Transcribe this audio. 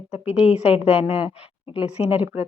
ಪಿದಯಿ side the ಯಾನ್ ನಿಕ್ಲೆಗ್ ಸೀನರಿ ಪೂರ.